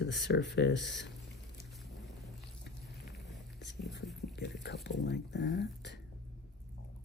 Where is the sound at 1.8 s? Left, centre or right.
Centre.